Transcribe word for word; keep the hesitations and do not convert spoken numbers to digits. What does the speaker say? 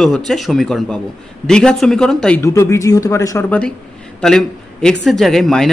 হচ্ছে সমীকরণ পাবো। দ্বিঘাত সমীকরণ, তাই দুটো বীজই হতে পারে সর্বাধিক। তাহলে এক্সের জায়গায় মাইনাস।